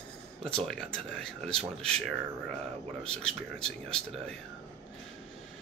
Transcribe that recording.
That's all I got today. I just wanted to share what I was experiencing yesterday.